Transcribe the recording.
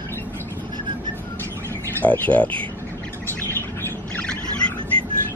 Atch, atch.